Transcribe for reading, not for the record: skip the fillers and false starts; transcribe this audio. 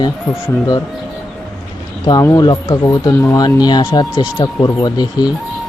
খুব সুন্দর। তো আমিও লক্কা কবুতর নিয়ে আসার চেষ্টা করব, দেখি।